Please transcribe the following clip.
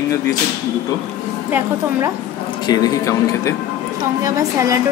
দিয়েছে দুটো, দেখো তোমরা খেয়ে দেখি কেমন খেতে। সঙ্গে আবার স্যালাডও।